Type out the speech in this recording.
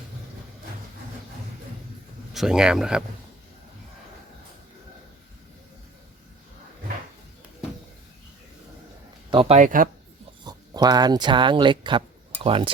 สวยงามนะครับ ต่อไปครับ ควานช้างเล็กครับ ควาน